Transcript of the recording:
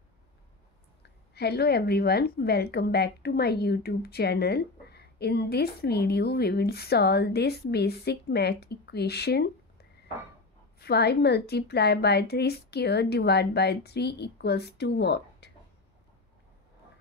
Hello everyone, welcome back to my YouTube channel. In this video, we will solve this basic math equation. 5 multiplied by 3 square divided by 3 equals to what?